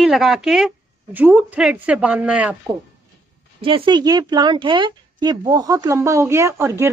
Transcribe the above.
लगा के jute thread से बांधना है आपको। जैसे ये प्लांट है, ये बहुत लंबा हो गया है और गिर।